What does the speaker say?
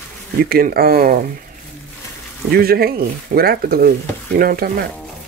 You can use your hand without the glove. You know what I'm talking about?